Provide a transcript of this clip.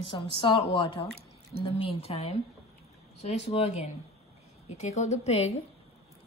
Some salt water in the meantime. So let's go again. You take out the peg.